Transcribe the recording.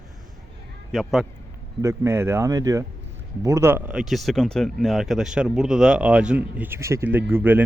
Yaprak dökmeye devam ediyor. Buradaki sıkıntı ne arkadaşlar? Burada da ağacın hiçbir şekilde gübrelen